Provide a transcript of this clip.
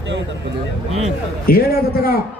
ఏడో జతగా.